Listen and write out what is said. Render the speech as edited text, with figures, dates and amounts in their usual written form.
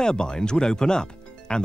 Turbines would open up and